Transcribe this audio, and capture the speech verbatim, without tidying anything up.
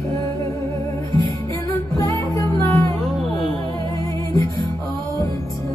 In the back of my mind, all the time.